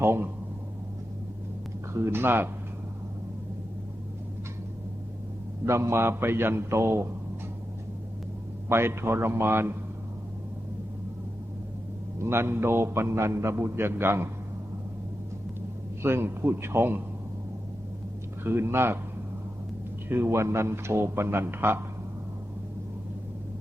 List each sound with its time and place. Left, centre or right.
0.0 s a man's voice: right
1.9 s a man's voice: right
5.6 s a man's voice: right
8.7 s a man's voice: right
12.2 s a man's voice: right
16.0 s a man's voice: right
18.4 s a man's voice: right
20.1 s a man's voice: right